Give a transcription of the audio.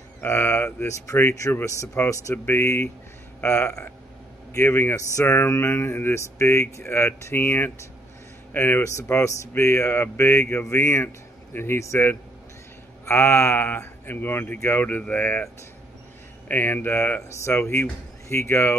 This preacher was supposed to be giving a sermon in this big tent, and it was supposed to be a big event. And he said, I am going to go to that. And so he